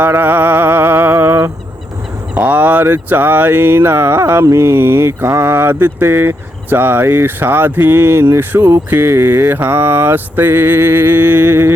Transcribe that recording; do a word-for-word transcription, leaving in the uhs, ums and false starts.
আর চাই না আমি কাঁদতে, চাই স্বাধীন সুখে হাসতে।